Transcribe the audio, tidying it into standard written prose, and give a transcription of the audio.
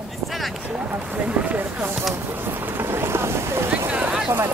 A tu będzie cierpiał.